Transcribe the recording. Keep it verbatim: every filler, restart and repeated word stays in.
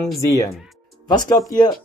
Sehen. Was glaubt ihr,